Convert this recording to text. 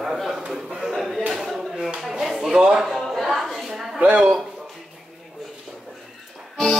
Pozor. Pleju.